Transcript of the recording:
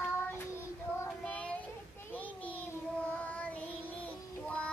伊多美，尼尼摩尼尼。